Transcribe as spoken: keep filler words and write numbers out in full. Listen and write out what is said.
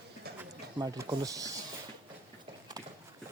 মাটির কলস।